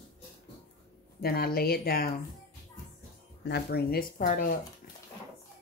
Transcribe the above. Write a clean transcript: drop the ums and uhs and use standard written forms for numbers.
Then I lay it down and I bring this part up.